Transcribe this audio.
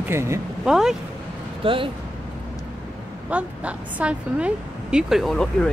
Can you? Why? It's dirty. Well, that's same for me. You've got it all up your